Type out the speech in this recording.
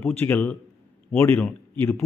பூச்சிகள் ஓடிடும். இது.